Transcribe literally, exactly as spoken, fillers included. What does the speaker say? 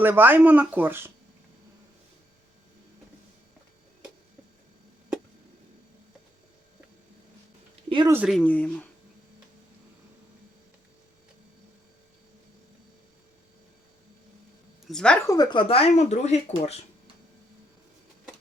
Вливаємо на корж. І розрівнюємо. Зверху викладаємо другий корж.